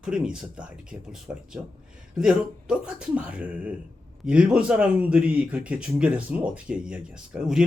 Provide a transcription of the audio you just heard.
흐름이 있었다 이렇게 볼 수가 있죠. 근데 여러분, 똑같은 말을 일본 사람들이 그렇게 중계를 했으면 어떻게 이야기했을까요? 우리는